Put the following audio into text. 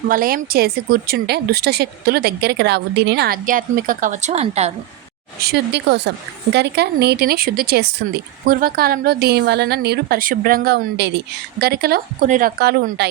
వలయం చేసి కూర్చుంటే దుష్టశక్తులు దగ్గరికి రావు. దీనిని ఆధ్యాత్మిక కవచం అంటారు. శుద్ధి కోసం గరిక నీటిని శుద్ధి చేస్తుంది. పూర్వకాలంలో దీని వలన నీరు పరిశుభ్రంగా ఉండేది. గరికలో కొన్ని రకాలు ఉంటాయి.